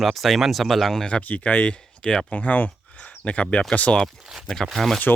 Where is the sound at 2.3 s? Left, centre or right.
Left.